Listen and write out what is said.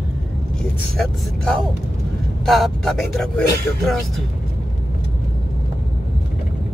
E etc e tal. Tá bem tranquilo aqui o trânsito.